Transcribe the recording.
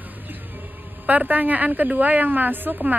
Pertanyaan kedua yang masuk.